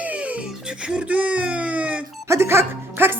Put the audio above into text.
Tükürdü. Hadi kalk. Kalk.